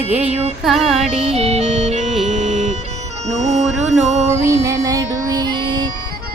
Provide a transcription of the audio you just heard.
ನಗೆಯು ಕಾಡಿ, ನೂರು ನೋವಿನ ನಡುವೆ.